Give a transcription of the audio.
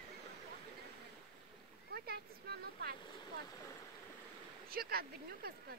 Kuo tęsis mano patys postas? Šį ką berniukas.